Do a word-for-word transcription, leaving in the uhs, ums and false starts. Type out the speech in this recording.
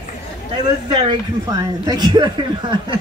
They were very compliant. Thank you very much.